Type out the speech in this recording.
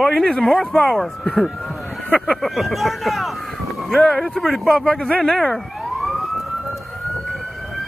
Oh, you need some horsepower. Yeah, there's too many motherfuckers in there.